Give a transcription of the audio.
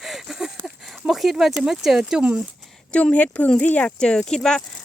บ่คิดว่าจะมาเจอจุ่มเห็ดผึ้งที่อยากเจอคิดว่า